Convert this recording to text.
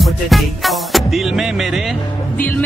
With the D-R. दिल में मेरे। दिल।